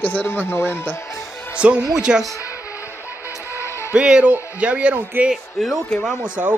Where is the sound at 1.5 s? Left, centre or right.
Right.